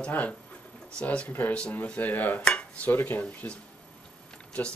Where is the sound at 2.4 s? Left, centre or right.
Centre.